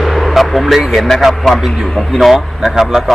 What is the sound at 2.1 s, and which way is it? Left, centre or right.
Speech, centre.